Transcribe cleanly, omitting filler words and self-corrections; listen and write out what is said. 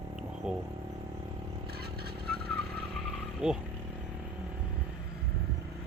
โอ้โห โอ้